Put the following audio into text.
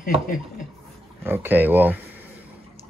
Okay, well,